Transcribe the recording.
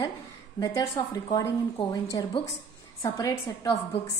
Methods of recording in coventure books, separate set of books.